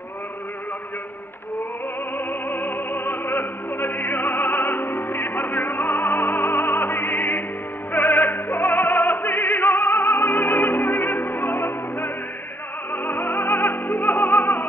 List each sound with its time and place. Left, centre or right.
2.1 s music: left
7.9 s opera: left
12.9 s music: left